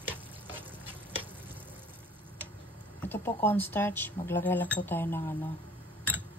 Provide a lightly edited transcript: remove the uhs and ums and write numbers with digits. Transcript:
Ito po cornstarch. Maglagay lang po tayo ng ano.